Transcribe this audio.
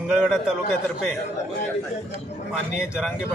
मंगळवेढा तालुक्यातर्फे माननीय जरांगे.